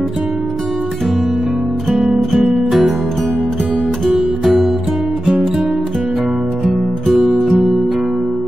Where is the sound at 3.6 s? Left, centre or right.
Right.